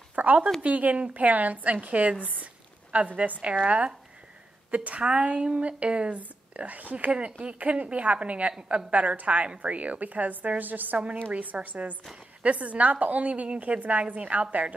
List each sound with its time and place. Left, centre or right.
0.1 s a sound: right
0.6 s a woman's voice: right
11.3 s a woman's voice: right